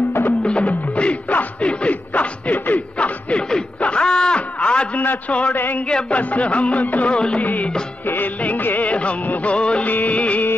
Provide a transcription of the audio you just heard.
आज न छोड़ेंगे बस हम चोली, खेलेंगे हम होली।